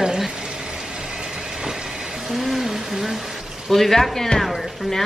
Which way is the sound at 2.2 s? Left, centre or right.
Centre.